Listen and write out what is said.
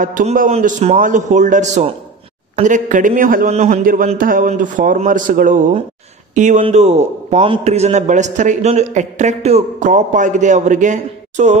ತುಂಬ ಒಂದು small holders, ಅಂದರೆ ಕಡಿಮೆ ಹೊಲವನ್ನು ಹೊಂದಿರುವಂತಹ ಒಂದು ಫಾರ್ಮರ್ಸ್ಗಳು ಈ ಒಂದು ಪಾಮ್ ಟ್ರೀಸನ್ನು ಬೆಳೆಸ್ತಾರೆ. ಇದೊಂದು ಅಟ್ರಾಕ್ಟಿವ್ ಕ್ರಾಪ್ ಆಗಿದೆ ಅವರಿಗೆ. ಸೊ.